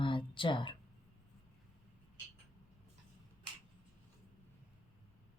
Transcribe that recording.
4.